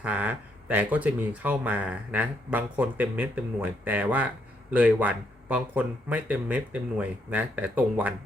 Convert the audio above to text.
้า แต่ก็จะมีเข้ามานะ บางคนเต็มเม็ดเต็มหน่วย แต่ว่าเลยวัน บางคนไม่เต็มเม็ดเต็มหน่วยนะ แต่ตรงวัน